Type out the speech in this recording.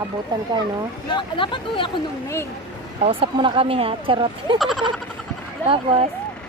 Abutan ka, no? Dapat uwi ako nung May. Kausap mo na kami ha, charot. Tapos,